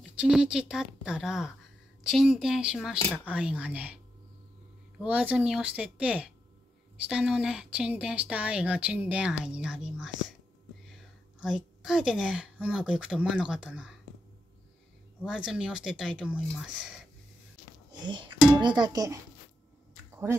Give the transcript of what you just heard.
一日経ったら沈殿しました。藍がね、上澄みを捨てて、下のね、沈殿した藍が沈殿藍になります。あ、一回でね、うまくいくと思わなかったな。上澄みを捨てたいと思います。これだけ。これ